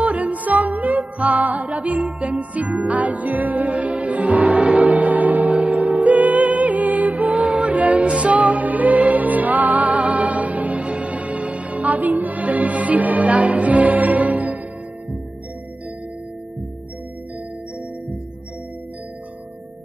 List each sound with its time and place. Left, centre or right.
0.0 s music: right